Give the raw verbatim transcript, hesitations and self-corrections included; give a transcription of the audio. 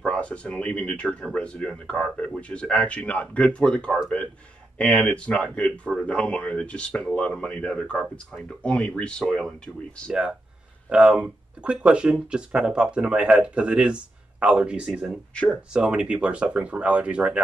Process and leaving detergent residue in the carpet, which is actually not good for the carpet, and it's not good for the homeowner that just spent a lot of money to have their carpets cleaned to only resoil in two weeks. Yeah. Um, a quick question just kind of popped into my head because it is allergy season. Sure. So many people are suffering from allergies right now.